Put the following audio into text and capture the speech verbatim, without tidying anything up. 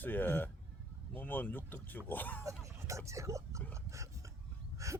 예. 몸은 육덕지고.